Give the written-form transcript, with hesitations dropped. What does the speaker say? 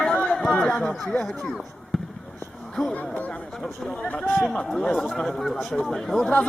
Janem przyjechać i już. Dobrze, trzyma to Jezus, nawet to przyjmuje. No od razu.